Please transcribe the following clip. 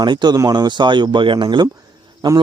அனைத்து விதமான விவசாய உபகரணங்களும்.